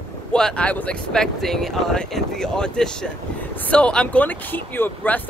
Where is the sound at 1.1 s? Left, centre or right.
Centre.